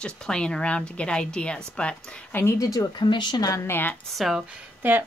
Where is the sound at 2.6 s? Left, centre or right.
Left.